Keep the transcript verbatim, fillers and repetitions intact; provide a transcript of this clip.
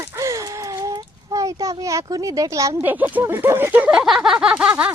হ্যাঁ, এটা আমি এখনই দেখলাম, দেখে ছবি।